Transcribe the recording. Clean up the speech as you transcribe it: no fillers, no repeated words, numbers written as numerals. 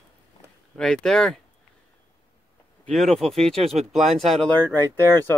Right there. Beautiful features with blindside alert right there. So